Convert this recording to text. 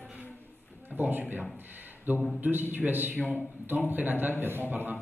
Ah bon, super. Donc deux situations dans le prénatal, puis après on parlera un